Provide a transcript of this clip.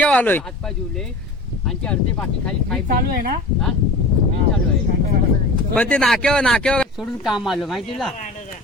आलोय. हातपाय धुले आणि ते अर्धे बाकी खाली. चालू आहे ना? हा? मी चालू आहे. पण ते नाक्यावर नाक्यावर सोडून काम आलो माहिती तुला.